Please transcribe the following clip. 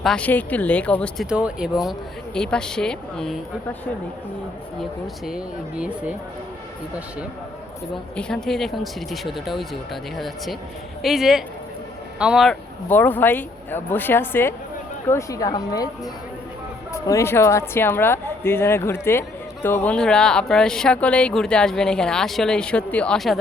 পাশে একটি লেক অবস্থিত এবং এই পাশে লেকটি ইয়ে করছে, গিয়েছে এই পাশে। এবং এখান থেকে দেখুন স্মৃতিসৌধটা, ওই যে ওটা দেখা যাচ্ছে। এই যে আমার বড় ভাই বসে আছে, কৌশিক আহমেদ, উনি সব আছি আমরা দুইজনে ঘুরতে। তো বন্ধুরা, আপনারা সকলেই ঘুরতে আসবেন এখানে, আসলে সত্যি অসাধারণ।